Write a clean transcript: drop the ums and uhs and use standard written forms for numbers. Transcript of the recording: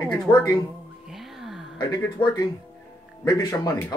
Think it's working. Yeah. I think it's working. Maybe some money. How